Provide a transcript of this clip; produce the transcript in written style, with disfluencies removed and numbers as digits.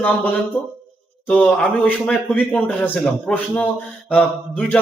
নাম বলেন তো। তো আমি ওই সময় খুবই কোণঠাসা ছিলাম। প্রশ্ন দুইটা।